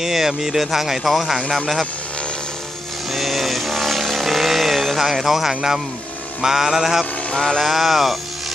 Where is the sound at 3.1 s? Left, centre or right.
Centre.